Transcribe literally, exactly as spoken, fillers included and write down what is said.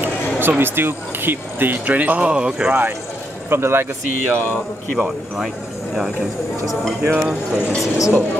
So we still keep the drainage hole, Oh, okay. right, from the legacy uh, keyboard, right? Yeah, you can just point here, so you can see this hole.